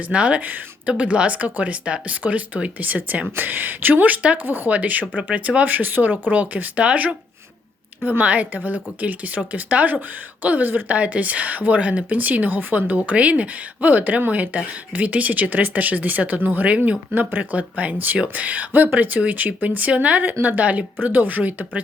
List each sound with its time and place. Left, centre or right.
0.1 s a woman's voice: right
4.4 s a woman's voice: right
8.2 s speech: right
10.9 s a woman's voice: right
16.7 s a woman's voice: right
17.2 s a woman's voice: right